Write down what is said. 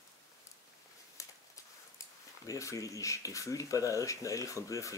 Wie viel ist Gefühl bei der ersten Elf und wie viel